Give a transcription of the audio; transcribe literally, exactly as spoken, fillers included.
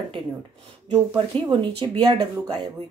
Continued. जो ऊपर थी वो नीचे B R W गायब हुई।